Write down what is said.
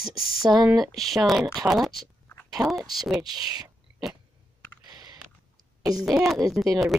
Sunshine Highlight Palette, which is there. There's not a